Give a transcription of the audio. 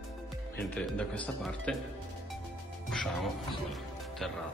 Mentre da questa parte usciamo sul terrazzo.